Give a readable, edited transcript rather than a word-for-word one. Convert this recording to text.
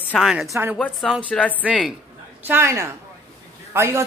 China, China, what song should I sing? China, are you going to